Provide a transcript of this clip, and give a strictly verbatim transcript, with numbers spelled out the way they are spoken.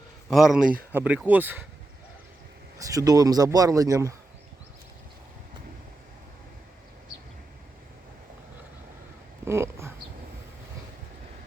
Гарний абрикос з чудовим забарвленням. Ну,